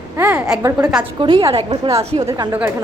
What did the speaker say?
হ্যাঁ, একবার করে কাজ করি আর একবার করে আসি ওদের কাণ্ড কারখানা।